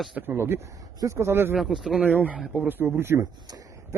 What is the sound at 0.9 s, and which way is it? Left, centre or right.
Speech, right.